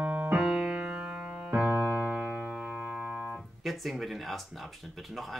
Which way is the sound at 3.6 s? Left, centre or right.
Centre.